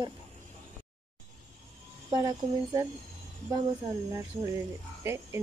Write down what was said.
Cuerpo. Para comenzar, vamos a hablar sobre el té.